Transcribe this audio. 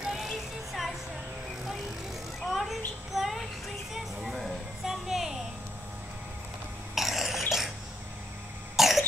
Color is Sasha. And this orange color, this is Sunday.